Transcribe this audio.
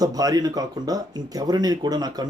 భార్యను కాకుండా ఇంకెవరిని కూడా నా కన్ను.